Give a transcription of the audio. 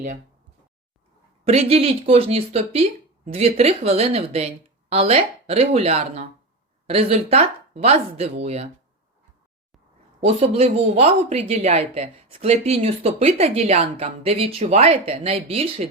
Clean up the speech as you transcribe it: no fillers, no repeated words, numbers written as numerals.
Приділіть кожній стопі 2-3 хвилини в день, але регулярно. Результат вас здивує. Особливу увагу приділяйте склепінню стопи та ділянкам, де відчуваєте найбільший.